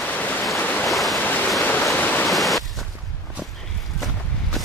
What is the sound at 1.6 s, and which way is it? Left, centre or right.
Waterfall, left.